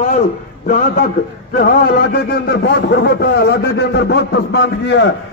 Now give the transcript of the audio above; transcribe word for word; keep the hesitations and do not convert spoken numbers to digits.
जहां तक कि हाँ, इलाके के अंदर बहुत गुर्बत है, इलाके के अंदर बहुत पसमानदगी है।